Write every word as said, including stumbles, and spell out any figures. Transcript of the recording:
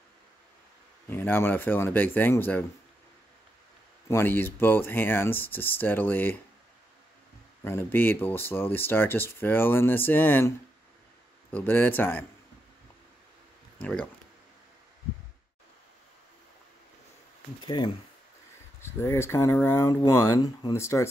And I'm gonna fill in a big thing because I want to use both hands to steadily run a bead, but we'll slowly start just filling this in a little bit at a time. There we go. Okay, so there's kind of round one. When it starts